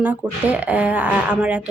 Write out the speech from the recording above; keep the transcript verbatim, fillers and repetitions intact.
করতে আমার এত।